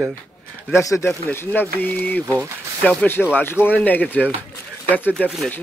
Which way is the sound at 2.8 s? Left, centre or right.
Left.